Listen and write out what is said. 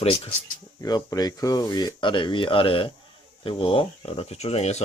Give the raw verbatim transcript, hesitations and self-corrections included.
브레이크, 유압 브레이크 위 아래 위 아래 되고 이렇게 조정해서.